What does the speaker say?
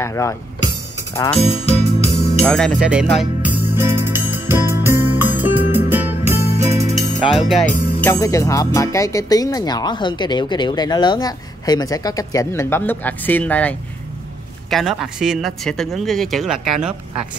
Rồi. Đó. Rồi đây mình sẽ điểm thôi. Rồi ok, trong cái trường hợp mà cái tiếng nó nhỏ hơn cái điệu đây nó lớn á, thì mình sẽ có cách chỉnh, mình bấm nút Accent đây đây. Canop Accent nó sẽ tương ứng với cái chữ là Canop Accent.